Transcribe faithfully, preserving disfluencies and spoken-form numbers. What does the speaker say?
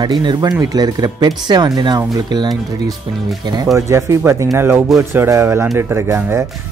முன்னாடி நிர்பன் வீட்டில் இருக்கிற பெட்ஸை வந்து நான் உங்களுக்கு எல்லாம் இன்ட்ரடியூஸ் பண்ணி வைக்கிறேன். இப்போ ஜெஃபி பார்த்தீங்கன்னா லவ் பேர்ட்ஸோட விளாண்டுட்டு இருக்காங்க.